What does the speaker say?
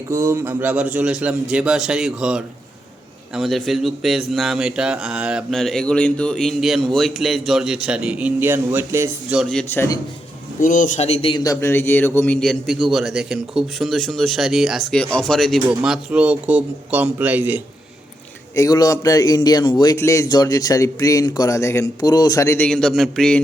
আলাইকুম, আমরা আবার চলে আসলাম জেবা শাড়ি ঘর। আমাদের ফেসবুক পেজ নাম এটা। আর আপনার এগুলো কিন্তু Indian weightless georgette sari, Indian weightless georgette sari. পুরো শাড়িতে কিন্তু আপনার এই যে এরকম ইন্ডিয়ান পিকু করা, দেখেন খুব সুন্দর সুন্দর শাড়ি আজকে অফারে দিব মাত্র খুব কম প্রাইসে। এগুলো আপনার Indian weightless georgette sari print করা, দেখেন পুরো শাড়িতে কিন্তু আপনার প্রিন্ট।